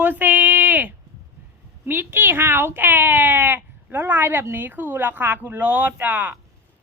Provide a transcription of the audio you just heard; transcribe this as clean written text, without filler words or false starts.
สิ มิกกี้เฮาแก แล้วลายแบบนี้คือราคาคุณโลดอ่ะ